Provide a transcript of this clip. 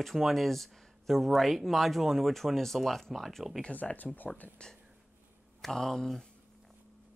Which one is the right module and which one is the left module, because that's important.